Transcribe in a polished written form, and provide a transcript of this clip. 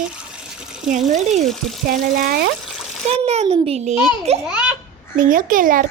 ഞങ്ങളുടെ യൂട്യൂബ് ചാനലായ കണ്ണാനുമ്പിലേക്ക് നിങ്ങൾക്ക് എല്ലാവർക്കും.